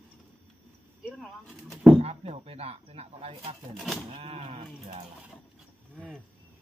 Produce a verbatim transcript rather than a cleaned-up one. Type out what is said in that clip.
Ireng lho. Kabeh penak, penak kok layak kabeh. Nah, jalan. Hmm.